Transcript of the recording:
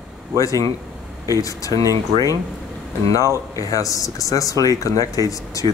Waiting it turning green, and now it has successfully connected to